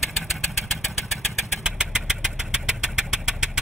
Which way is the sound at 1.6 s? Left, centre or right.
Centre.